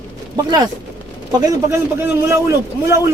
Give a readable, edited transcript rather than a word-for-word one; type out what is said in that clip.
Baklas. Pag ganun, pag ganun, pag ganun, mula ulo, mula ulo.